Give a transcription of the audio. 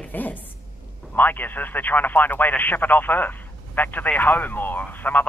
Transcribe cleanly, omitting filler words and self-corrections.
This? My guess is they're trying to find a way to ship it off Earth, back to their home or some other